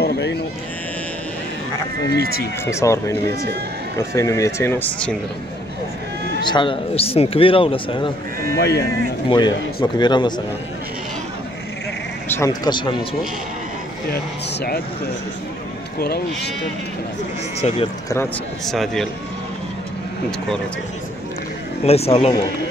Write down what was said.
40 و200. 45 و200، 2260 درهم. شحال السن، كبيرة ولا صغيرة؟ moyenne. moyenne، ما كبيرة ما صغيرة. شحال من ذكر، شحال من نتوما؟ فيها 9 ذكورة وستة ذكرات. 6 ديال الذكرات، 9 ديال الذكورات. الله يسهل الأمور.